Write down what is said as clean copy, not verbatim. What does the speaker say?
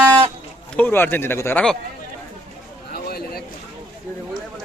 থৌরু Argentina কোথায় রাখো।